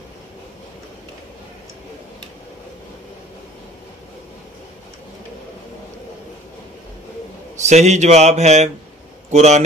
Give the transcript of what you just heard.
सही जवाब है कुरान।